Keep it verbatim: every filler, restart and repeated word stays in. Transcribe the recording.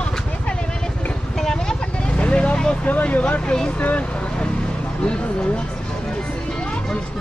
Esa le vale, se la voy a poner en ¿Qué le damos? ¿Qué va a llevar? Pregunte.